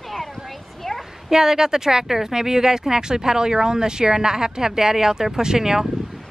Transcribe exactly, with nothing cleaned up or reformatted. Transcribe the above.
They had a race here. Yeah, they've got the tractors. Maybe you guys can actually pedal your own this year and not have to have Daddy out there pushing you.